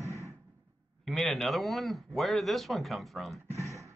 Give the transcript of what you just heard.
He made another one? Where did this one come from?